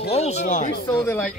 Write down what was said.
Clothesline. He sold it like